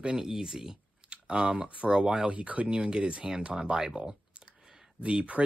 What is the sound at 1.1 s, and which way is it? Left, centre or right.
Speech, right.